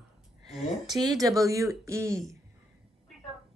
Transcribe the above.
Eh? TWE.